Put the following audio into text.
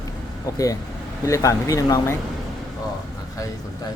โอเค มีอะไรฝากพี่ๆน้องๆไหม ก็หากใครสนใจ